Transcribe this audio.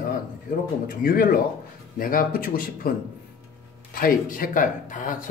이런 거 뭐 종류별로 내가 붙이고 싶은 타입, 색깔 다.